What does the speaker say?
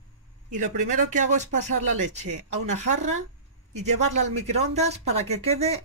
Y lo primero que hago es pasar la leche a una jarra y llevarla al microondas para que quede